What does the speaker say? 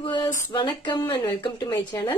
Viewers, வணக்கம் and welcome to my channel.